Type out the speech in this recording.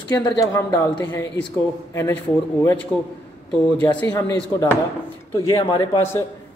उसके अंदर जब हम डालते हैं इसको NH4OH को, तो जैसे ही हमने इसको डाला तो ये हमारे पास।